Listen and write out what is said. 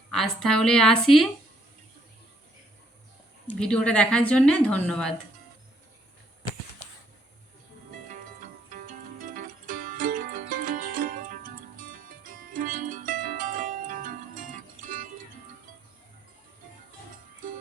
আজ তাহলে আসি। ভিডিওটা দেখার জন্যে ধন্যবাদ।